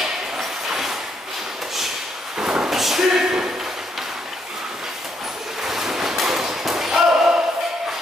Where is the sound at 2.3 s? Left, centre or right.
Centre.